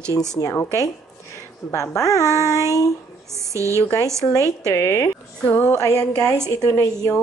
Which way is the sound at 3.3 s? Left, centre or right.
Right.